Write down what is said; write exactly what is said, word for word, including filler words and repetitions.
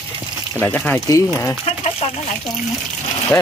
Cái này chắc hai ký hả? Hết hết con nó lại cho em.